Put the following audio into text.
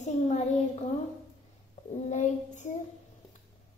மாதிரியே இருக்கும் லைட்ஸு.